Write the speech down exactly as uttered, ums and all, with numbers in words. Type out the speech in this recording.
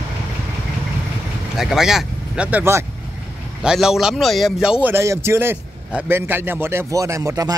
Đây các bác nhá, rất tuyệt vời. Đấy, lâu lắm rồi em giấu ở đây em chưa lên. Đấy, bên cạnh là một em Ford này một trăm hai.